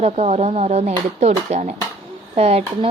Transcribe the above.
ഓരോന്നോരോന്ന് എടുത്തു കൊടുക്കുകയാണ്. അപ്പോൾ ഏട്ടനും.